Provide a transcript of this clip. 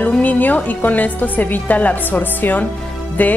Aluminio y con esto se evita la absorción de